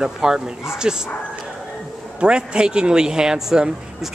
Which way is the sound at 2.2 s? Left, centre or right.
Centre.